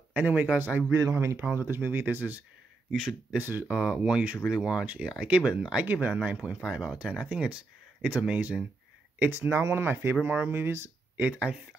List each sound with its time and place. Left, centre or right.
0.1 s speech: right
1.1 s speech: right
1.5 s speech: right
2.9 s speech: centre
3.3 s speech: right
3.6 s speech: centre
4.8 s speech: right
5.8 s speech: right
9.3 s speech: right
11.1 s speech: right